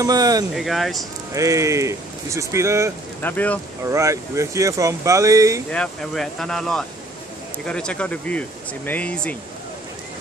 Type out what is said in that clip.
Gentlemen. Hey guys. Hey, this is Peter. Nabil. Alright, we're here from Bali. Yep, and we're at Tanah Lot. You gotta check out the view. It's amazing.